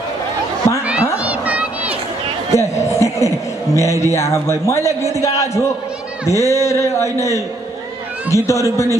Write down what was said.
ए मेरी आमा, मैले गीत गाएको छु धेरै, अहिले गीतहरू पनि।